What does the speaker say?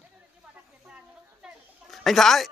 Anh Thái.